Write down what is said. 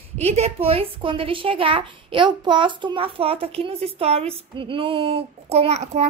E depois, quando ele chegar, eu posto uma foto aqui nos stories com a